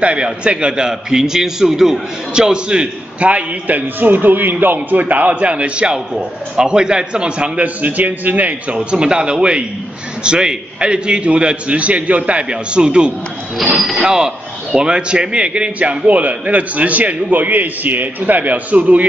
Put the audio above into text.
代表这个的平均速度，就是它以等速度运动就会达到这样的效果啊，会在这么长的时间之内走这么大的位移，所以 HT 图的直线就代表速度。那我们前面也跟你讲过了，那个直线如果越斜，就代表速度越。